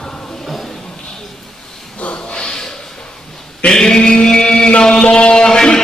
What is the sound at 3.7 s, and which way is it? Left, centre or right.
Mantra, centre.